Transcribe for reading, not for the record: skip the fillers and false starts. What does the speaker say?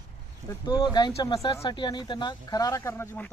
तर तो गायींच्या मसाजसाठी आणि त्यांना खरारा करणं जे म्हणतो.